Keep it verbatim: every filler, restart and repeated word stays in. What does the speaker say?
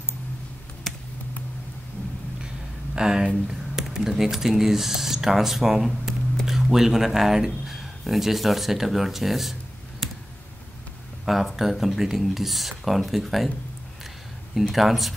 And the next thing is transform. We're gonna add jest dot setup dot J S after completing this config file. In transform.